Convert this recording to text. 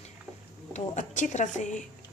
तो अच्छी तरह से।